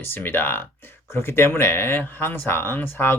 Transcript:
있습니다. 그렇기 때문에 항상